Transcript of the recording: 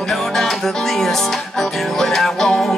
No down to this, I do what I want.